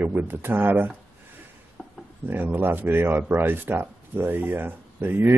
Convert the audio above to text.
With the tartar. Now in the last video I brazed up the